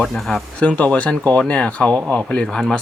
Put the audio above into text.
นะครับ ซึ่งตัว Version Ghost เนี่ยเขาออกผลิตภัณฑ์มา